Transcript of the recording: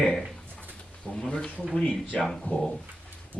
본문을 충분히 읽지 않고.